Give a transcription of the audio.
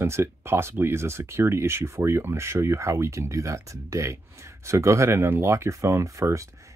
Since it possibly is a security issue for you, I'm going to show you how we can do that today. So go ahead and unlock your phone first.